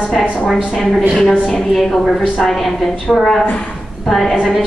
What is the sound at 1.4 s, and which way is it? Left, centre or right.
A woman's voice, centre.